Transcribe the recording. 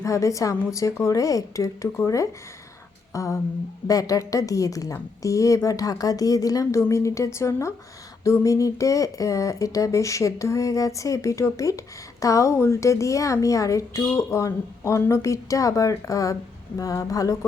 এভাবে চামচে করে একটু একটু করে ব্যাটারটা দিয়ে দিলাম। দিয়ে এবার ঢাকা দিয়ে দিলাম 2 মিনিটের জন্য। 2 মিনিটে এটা বেশ সেদ্ধ হয়ে গেছে এপিট ওপিট। তাও উল্টে দিয়ে আমি আরেকটু অন্য পিঠটা আবার ভালো।